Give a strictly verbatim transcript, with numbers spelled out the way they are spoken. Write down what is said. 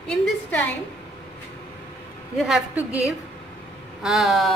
In this time, you have to give uh,